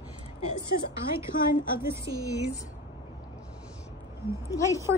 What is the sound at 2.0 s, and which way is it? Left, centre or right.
Speech, right.